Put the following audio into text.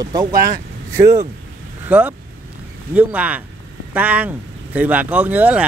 Tốt quá, xương, khớp. Nhưng mà ta ăn thì bà con nhớ là.